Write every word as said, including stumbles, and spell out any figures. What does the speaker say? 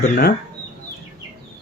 అంటున్నా.